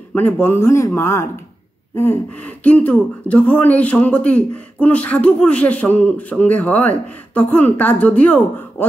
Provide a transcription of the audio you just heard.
মানে বন্ধনের মার্গ। হ্যাঁ, কিন্তু যখন এই সঙ্গতি কোনো সাধু পুরুষের সঙ্গে হয়, তখন তা যদিও